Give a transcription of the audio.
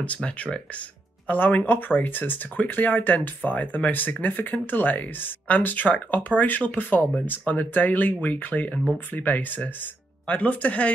Metrics, allowing operators to quickly identify the most significant delays and track operational performance on a daily, weekly, and monthly basis. I'd love to hear